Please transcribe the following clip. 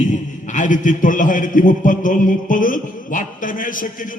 1930 വട്ടമേശക്കിരുന്ന്.